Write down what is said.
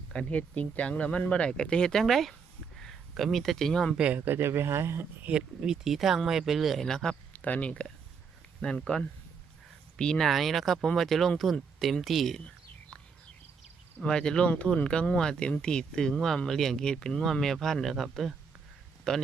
คันเฮ็ดจริงจังแล้วมันบ่ได้ก็จะเฮ็ดจั่งใด ก็มีแต่จะยอมแพ้ ก็จะไปหาเฮ็ดวิถีทางใหม่ไปเรื่อยนะครับ ตอนนี้ก็นั่นก่อน ปีหน้านี้นะครับ ผมว่าจะลงทุนเต็มที่ ว่าจะลงทุนกับงัวเต็มที่ ซื้องัวมาเลี้ยง เฮ็ดเป็นงัวแม่พันธุ์เด้อครับเด้อ ตอน